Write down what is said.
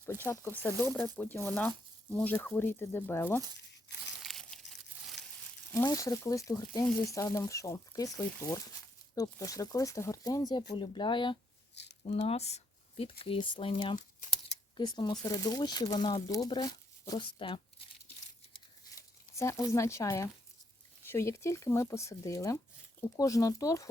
Спочатку все добре, потім вона може хворіти дебело. Ми широколисту гортензію садимо в що? В кислий торф. Тобто широколиста гортензія полюбляє у нас підкислення. В кислому середовищі вона добре росте. Це означає, що як тільки ми посадили, у кожного торфу